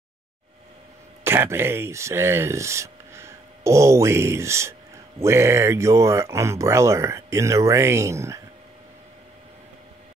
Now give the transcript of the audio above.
Cappy says, always wear your umbrella in the rain.